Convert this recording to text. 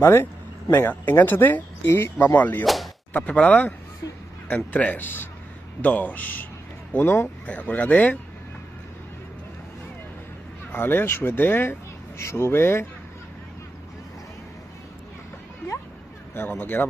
¿Vale? Venga, engánchate y vamos al lío. ¿Estás preparada? Sí. En 3, 2, 1. Venga, cuélgate. Vale, súbete. Sube. ¿Ya? Venga, cuando quieras.